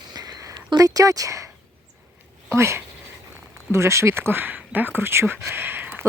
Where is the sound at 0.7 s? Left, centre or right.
Right.